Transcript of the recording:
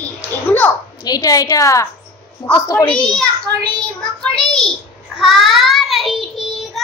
এগুলো? এটা এটা মুখস্থ করে দি। अकड़ी मकड़ी खा रही थी।